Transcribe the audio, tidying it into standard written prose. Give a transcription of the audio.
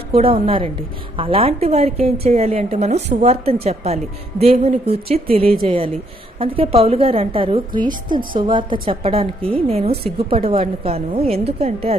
కూడా ఉన్నారండి. అలాంటి వారికి ఏం చేయాలి అంటే మనం సువార్తను చెప్పాలి, దేవుని గూర్చి తెలియజేయాలి. అందుకే పౌలు గారు అంటారు, క్రీస్తు సువార్త చెప్పడానికి నేను సిగ్గుపడేవాడిని కాను, ఎందుకంటే.